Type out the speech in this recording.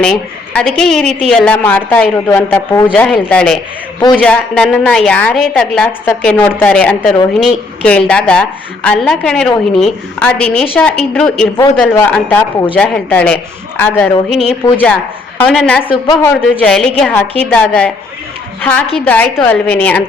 ಅದಕ್ಕೆ ಈ ರೀತಿ ಎಲ್ಲ ಮಾಡ್ತಾ ಇರೋದು ಅಂತ ಪೂಜಾ ಹೇಳ್ತಾಳೆ. ಪೂಜಾ, ನನ್ನನ್ನ ಯಾರೇ ತಗ್ಲಾಕ್ಸಕ್ಕೆ ನೋಡ್ತಾರೆ ಅಂತ ರೋಹಿಣಿ ಕೇಳಿದಾಗ, ಅಲ್ಲ ಕಣೆ ರೋಹಿಣಿ, ಆ ದಿನೇಶ ಇದ್ರು ಇರ್ಬೋದಲ್ವಾ ಅಂತ ಪೂಜಾ ಹೇಳ್ತಾಳೆ. ಆಗ ರೋಹಿಣಿ, ಪೂಜಾ, ಅವನನ್ನ ಸುಬ್ಬ ಹೊಡೆದು ಜೈಲಿಗೆ ಹಾಕಿದ್ದಾಯ್ತು ಅಲ್ವೇನೆ ಅಂತ.